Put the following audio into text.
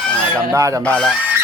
จำได้จำได้แล้ว